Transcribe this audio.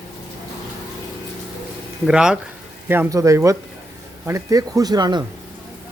ग्राहक हे आमचं दैवत आणि ते खुश राहणं.